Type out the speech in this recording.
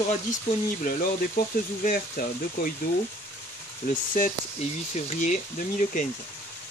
Sera disponible lors des portes ouvertes de Koido les 7 et 8 février 2015.